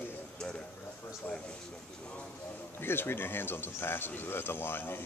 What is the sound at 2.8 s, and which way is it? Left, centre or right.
Speech, left.